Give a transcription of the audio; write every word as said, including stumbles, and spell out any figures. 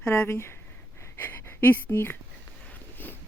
Ревінь. І сніг.